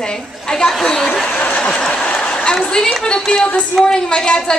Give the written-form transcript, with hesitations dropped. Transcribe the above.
I got booed. I was leaving for the field this morning and my dad's like,